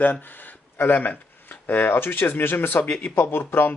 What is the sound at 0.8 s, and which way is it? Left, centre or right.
Speech, left.